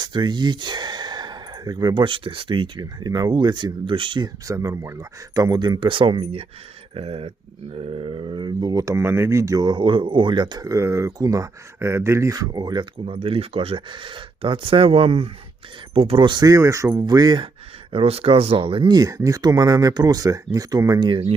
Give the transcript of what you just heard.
Стоїть, як ви бачите, стоїть він. І на вулиці дощі, все нормально. Там один писав мені, було там в мене відео, огляд куна Деліф, огляд куна Деліф каже: "Та це вам попросили, щоб ви розказали". Ні, ніхто мене не просить, ніхто мені.